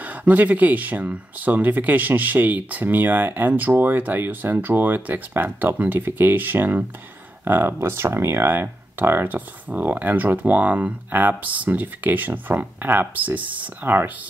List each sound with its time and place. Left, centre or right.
0.0 s speech: centre